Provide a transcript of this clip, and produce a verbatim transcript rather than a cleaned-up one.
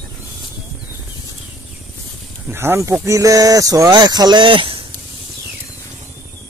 ধান পকিলে চৰাই খালে।